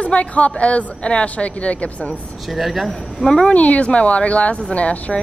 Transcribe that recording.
My cup as an ashtray like you did at Gibson's. Say that again? Remember when you used my water glass as an ashtray?